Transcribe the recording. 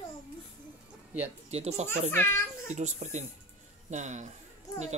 Ya, dia tuh favoritnya tidur seperti ini. Nah, ini.